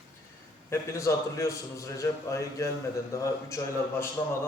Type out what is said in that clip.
Hepiniz hatırlıyorsunuz, Recep ayı gelmeden, daha 3 aylar başlamadan.